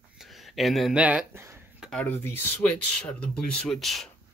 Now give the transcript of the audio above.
And then that, out of the switch, out of the blue switch,